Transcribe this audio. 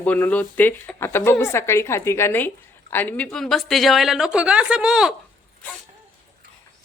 बनवलं होते. आता बघू सकाळी खाती का नाही. आणि मी पण बसते जेवायला. नको का असं मग.